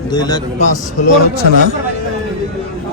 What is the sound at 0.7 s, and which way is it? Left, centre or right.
Speech, left.